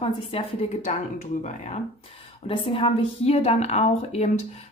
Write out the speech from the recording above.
Man sich sehr viele Gedanken drüber, ja. Und deswegen haben wir hier dann auch eben